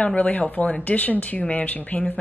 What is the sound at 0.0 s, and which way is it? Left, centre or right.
A woman's voice, left.